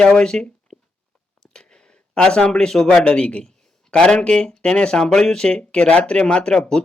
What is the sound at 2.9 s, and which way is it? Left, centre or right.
Speech, centre.